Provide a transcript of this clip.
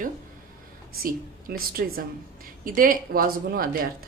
C ಮಿಸ್ಟ್ರಿಸಮ್. ಇದೇ ವಾಸ್ಗುನು ಅದೇ ಅರ್ಥ.